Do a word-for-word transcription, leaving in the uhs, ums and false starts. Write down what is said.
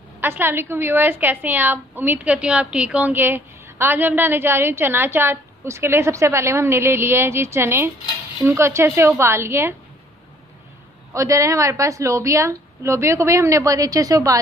अस्सलाम वालेकुम व्यूअर्स, कैसे हैं आप? उम्मीद करती हूँ आप ठीक होंगे। आज मैं बनाने जा रही हूँ चना चाट। उसके लिए सबसे पहले हमने ले लिए हैं जी चने, इनको अच्छे से उबाल लिए। उधर है हमारे पास लोबिया, लोबिया को भी हमने बहुत अच्छे से उबाल।